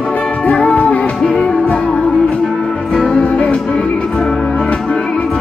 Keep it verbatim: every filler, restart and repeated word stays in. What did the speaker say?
Could it be love? Could it be, could it be?